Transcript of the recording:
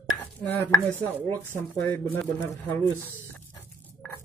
Nah pemirsa, ulek sampai benar-benar halus.